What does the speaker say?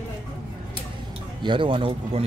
The other one we're going